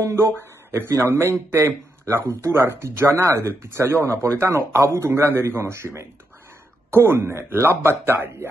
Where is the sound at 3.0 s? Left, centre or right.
Right.